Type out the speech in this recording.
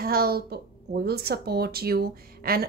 Help, we will support you. And